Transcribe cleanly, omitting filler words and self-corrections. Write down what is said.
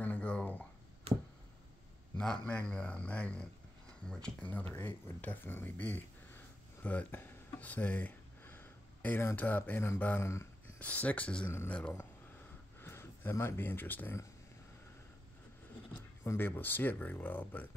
Going to go not magnet on magnet, which another 8 would definitely be, but say 8 on top, 8 on bottom, 6 is in the middle. That might be interesting. You wouldn't be able to see it very well, but.